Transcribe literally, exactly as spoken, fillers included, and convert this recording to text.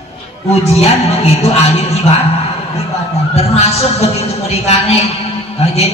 Ujian begitu ahli ibadah, ibadah termasuk begitu merikane. Jadi.